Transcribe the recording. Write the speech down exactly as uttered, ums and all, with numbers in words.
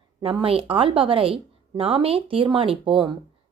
நம்மை ஆள்பவரை நாமே தீர்மானிப்போம்.